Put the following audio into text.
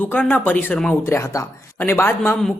દુકાનના પરિસરમાં ઉતર્યા હતા અને બાદમાં.